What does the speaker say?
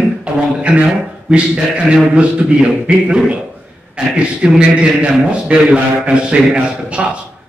Along the canal, which that canal used to be a big river, and it still maintains their most daily life as same as the past.